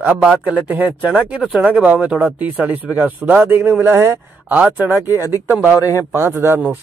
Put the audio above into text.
अब बात कर लेते हैं चना की। तो चना के भाव में थोड़ा 30-40 रुपए का सुधार देखने को मिला है। आज चना के अधिकतम भाव रहे हैं 5,900।